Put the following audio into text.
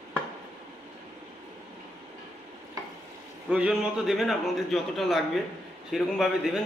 প্রয়োজন মতো দেবেন, আপনাদের যতটা লাগবে সেরকমভাবে দেবেন।